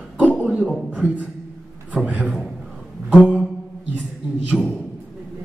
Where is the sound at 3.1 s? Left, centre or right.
Centre.